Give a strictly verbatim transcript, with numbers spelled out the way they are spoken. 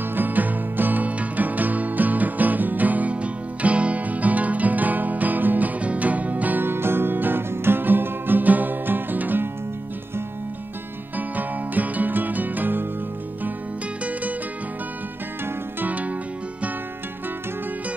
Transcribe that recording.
(no speech)